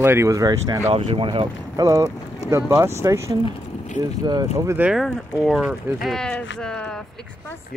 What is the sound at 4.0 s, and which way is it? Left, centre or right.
Speech, right.